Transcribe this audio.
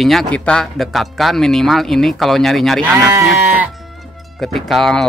Kita dekatkan minimal ini kalau nyari-nyari anaknya ketika.